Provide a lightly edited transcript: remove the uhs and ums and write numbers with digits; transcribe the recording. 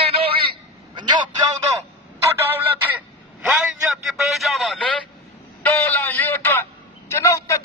င်တို့၏အညွတ်ပြောင်းသော သွတောင်လက်ဖြင့် ဝိုင်းညက်ပစ်ပေးကြပါလေ။ တော်လှန်ရေးအတွက် ကျွန်ုပ်။